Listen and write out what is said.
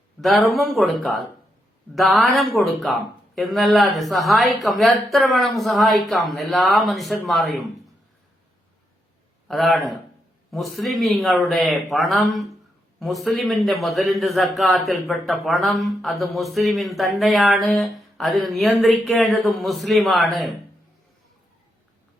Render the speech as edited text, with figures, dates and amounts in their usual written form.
ധർമ്മം കൊടുക്കാം, ദാനം കൊടുക്കാം എന്നല്ലാതെ സഹായിക്കാം, എത്ര വേണം സഹായിക്കാം എല്ലാ മനുഷ്യന്മാരെയും. അതാണ് മുസ്ലിമീങ്ങളുടെ പണം, മുസ്ലിമിന്റെ മുതലിന്റെ സക്കാത്തിൽപ്പെട്ട പണം, അത് മുസ്ലിമിൻ തന്നെയാണ്. അതിന് നിയന്ത്രിക്കേണ്ടത് മുസ്ലിമാണ്.